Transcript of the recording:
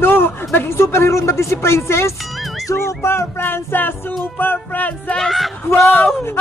No, naging superhero na din si Princess! Super Princess! Super Princess! Wow!